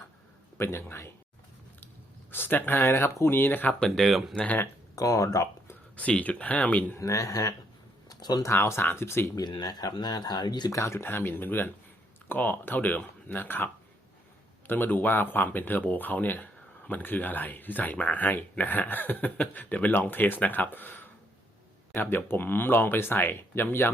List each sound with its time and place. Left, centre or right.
0.5 s speech: left
2.3 s speech: left
3.8 s speech: centre
4.9 s speech: left
6.0 s speech: left
6.9 s speech: left
8.1 s speech: left
8.5 s speech: left
9.3 s speech: left
10.7 s speech: left
14.7 s speech: left